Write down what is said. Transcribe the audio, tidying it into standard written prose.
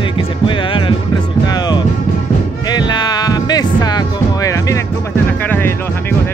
De que se pueda dar algún resultado en la mesa como era. Miren cómo están las caras de los amigos de